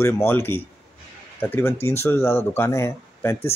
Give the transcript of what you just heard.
पूरे मॉल की तकरीबन 300 से ज़्यादा दुकानें हैं, 35।